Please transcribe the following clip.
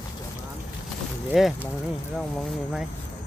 นี่เด้ หม่องนี้ ลองหม่องนี้ไหม